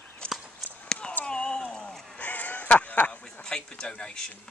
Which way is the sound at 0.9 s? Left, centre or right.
Centre.